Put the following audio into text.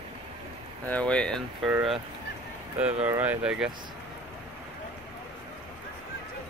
They're waiting for a further ride, I guess.